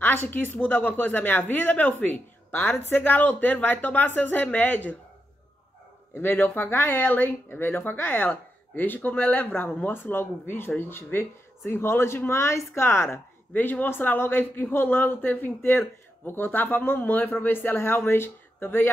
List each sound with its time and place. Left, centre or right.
0.0 s a man's voice: left
6.1 s a man's voice: left
13.5 s a man's voice: left